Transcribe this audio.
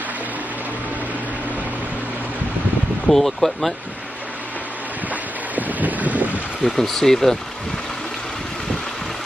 Pool equipment. You can see the